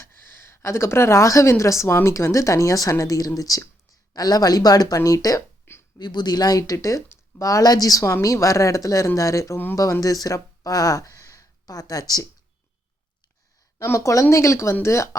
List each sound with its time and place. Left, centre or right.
0.0 s a woman's voice: left
4.9 s speech: left
5.7 s a sound: left
6.0 s speech: left
6.8 s speech: left
13.7 s speech: left